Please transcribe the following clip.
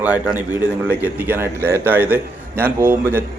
ആയിട്ടാണ് ഈ വീഡിയോ നിങ്ങളിലേക്ക് എത്തിക്കാനായിട്ട് ലേറ്റായത്. ഞാൻ പോകുമ്പോൾ.